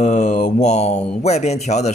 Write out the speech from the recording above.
往外边调的。